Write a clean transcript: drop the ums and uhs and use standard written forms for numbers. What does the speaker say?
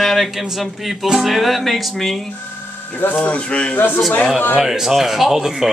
And some people say that makes me. Your phone's ringing. That's the landline. All right, hold the phone.